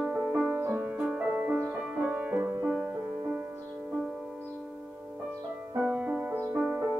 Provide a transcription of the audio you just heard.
(no speech)